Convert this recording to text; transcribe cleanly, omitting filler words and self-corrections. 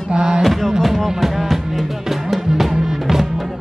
ດຽວຂອງອອກມາຈາກໃນເມືອງ.